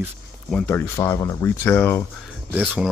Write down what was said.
135 on the retail. This one